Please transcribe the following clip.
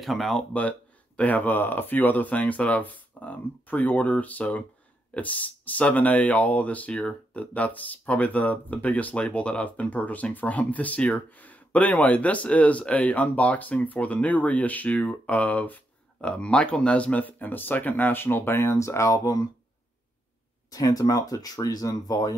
Come out, but they have a few other things that I've pre-ordered. So it's 7A all this year. That's probably the biggest label that I've been purchasing from this year. But anyway, this is a unboxing for the new reissue of Michael Nesmith and the Second National Band's album, Tantamount to Treason Vol.